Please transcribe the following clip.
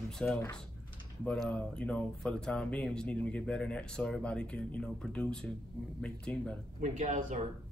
Themselves. But, you know, for the time being, we just need them to get better so everybody can, you know, produce and make the team better. When guys are